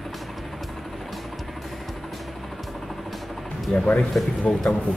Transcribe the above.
E agora a gente vai ter que voltar um pouquinho.